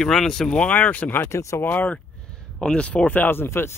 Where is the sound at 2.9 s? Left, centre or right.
Left.